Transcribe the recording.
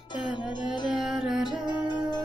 Da, da, da, da, da, da.